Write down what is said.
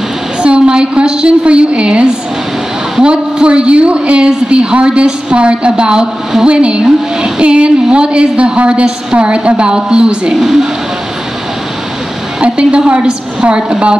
So my question for you is, what for you is the hardest part about winning, and what is the hardest part about losing? I think the hardest part about